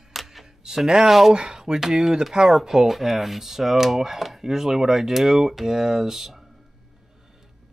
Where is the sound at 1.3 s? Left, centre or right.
Right.